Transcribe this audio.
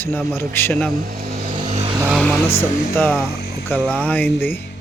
మరుక్షణం నా మనసంతా ఒకలా అయింది.